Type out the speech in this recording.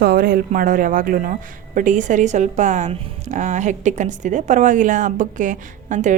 So ಅವ್ರು help ಮಾಡೋರು ಯಾವಾಗ್ಲೂ. ಬಟ್ ಈ ಸರಿ ಸ್ವಲ್ಪ ಹೆಕ್ಟಿಕ್ ಅನಿಸ್ತಿದೆ. ಪರವಾಗಿಲ್ಲ, ಹಬ್ಬಕ್ಕೆ ಅಂತೇಳಿ.